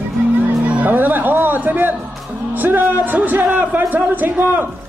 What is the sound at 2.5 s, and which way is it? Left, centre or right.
A man's voice, right.